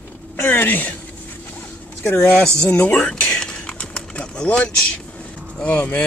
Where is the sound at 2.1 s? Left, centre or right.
Centre.